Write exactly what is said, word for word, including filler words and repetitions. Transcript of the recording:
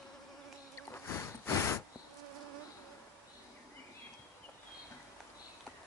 (no speech)